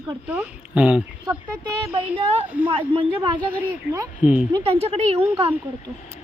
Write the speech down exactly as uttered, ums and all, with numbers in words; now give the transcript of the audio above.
करतो. हां. फक्त ते बैल मा- म्हणजे माझ्या घरी येत नाही, हम्म. मी त्यांच्याकडे येऊन काम करतो.